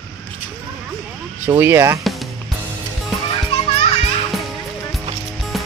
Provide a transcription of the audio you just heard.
Xui hả?